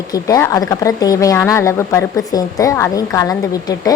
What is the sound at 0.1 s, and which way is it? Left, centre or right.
A woman's voice, centre.